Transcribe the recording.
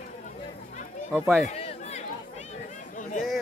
Maupay.